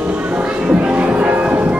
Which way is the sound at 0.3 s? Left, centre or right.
Right.